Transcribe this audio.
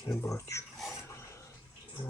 Не бачу.